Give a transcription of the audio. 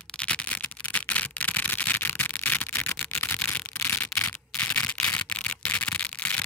(no speech)